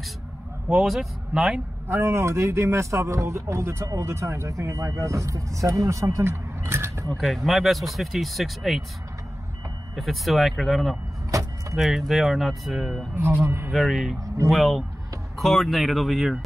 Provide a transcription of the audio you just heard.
What was it? 9? I don't know. They messed up all the times. I think my best is 57 or something. Okay, my best was 56.8. If it's still accurate, I don't know. They are not very well coordinated over here.